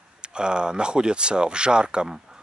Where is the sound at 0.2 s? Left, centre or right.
Right.